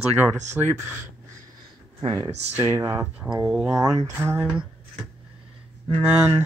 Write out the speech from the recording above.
To go to sleep. I stayed up a long time. And then